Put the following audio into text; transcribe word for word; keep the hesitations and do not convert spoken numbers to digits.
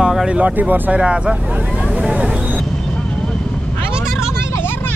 अगाडि लट्ठी बर्साइरहेछ।